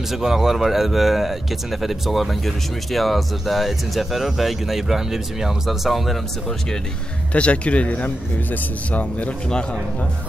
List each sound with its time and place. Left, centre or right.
0.1 s speech: centre
7.3 s speech: left